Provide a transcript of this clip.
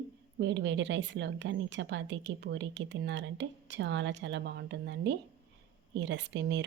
వేడి వేడి రైస్లో కానీ చపాతీకి పూరీకి తిన్నారంటే చాలా చాలా బాగుంటుందండి ఈ రెసిపీ. మీరు.